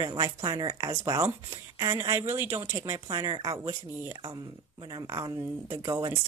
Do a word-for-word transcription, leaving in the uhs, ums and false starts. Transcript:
Life planner as well. And I really don't take my planner out with me um, when I'm on the go and stuff.